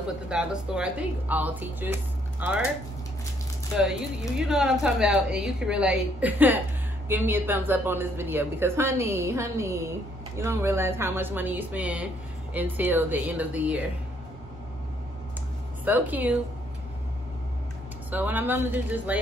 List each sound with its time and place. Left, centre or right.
0.3 s a woman's voice: centre
4.4 s a woman's voice: centre
15.8 s a woman's voice: centre
18.1 s a woman's voice: centre